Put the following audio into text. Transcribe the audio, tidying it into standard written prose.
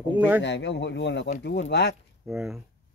Cũng nói này với ông Hội Luông là con chú con bác. Vâng.